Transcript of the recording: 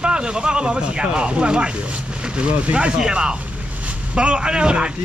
百岁500块无要市啊，吼，500块。有没有听来市的无？无，按呢好来。